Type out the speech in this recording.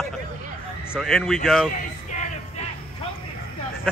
So in we go.